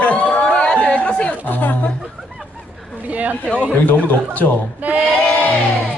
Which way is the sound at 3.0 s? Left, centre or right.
Right.